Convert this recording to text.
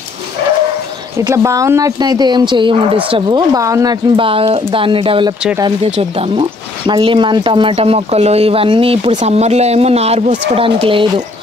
ఇట్లా బాగున్నట్టునైతే ఏం చెయ్యము డిస్టర్బ్, బాగున్నట్టుని బాగా దాన్ని డెవలప్ చేయడానికే చూద్దాము. మళ్ళీ మన టమాటా మొక్కలు ఇవన్నీ ఇప్పుడు సమ్మర్లో ఏమో నారు పోసుకోవడానికి లేదు.